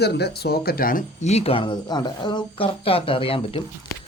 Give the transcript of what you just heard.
സോക്കറ്റാണ് ഈ കാണുന്നത്. അത് കറക്റ്റായിട്ട് അറിയാൻ പറ്റും.